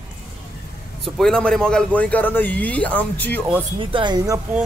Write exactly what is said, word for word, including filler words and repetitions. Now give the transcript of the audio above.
सो पयला मरे मोगाल गोंयकारांनो, ही आमची अस्मिता हिंगा.